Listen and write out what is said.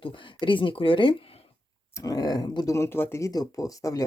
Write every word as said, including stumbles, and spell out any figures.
Різні кольори. Е, Буду монтувати відео, поставляю.